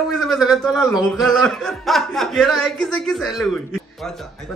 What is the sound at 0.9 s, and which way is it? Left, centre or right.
Speech, centre.